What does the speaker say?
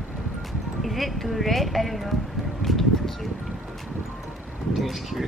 Is it too red? I don't know. I think it's cute. I think it's cute.